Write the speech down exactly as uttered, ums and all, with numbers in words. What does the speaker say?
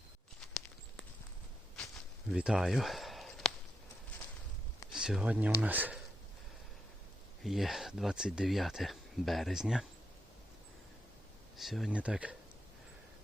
Вітаю! Сьогодні у нас є двадцять дев'яте березня. Сьогодні так.